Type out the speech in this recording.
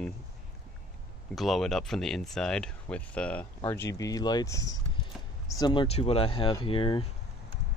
Glow it up from the inside with RGB lights, similar to what I have here.